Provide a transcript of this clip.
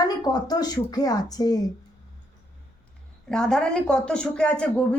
কত সুখে আছে, রাধারানী কত সুখে আছে। গোবিন্দ।